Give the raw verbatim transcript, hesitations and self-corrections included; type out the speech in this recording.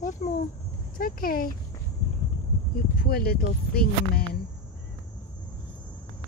Have more. It's okay. You poor little thing, man.